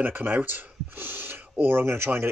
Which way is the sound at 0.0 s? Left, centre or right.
Right.